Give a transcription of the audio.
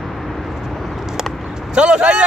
चलो सही।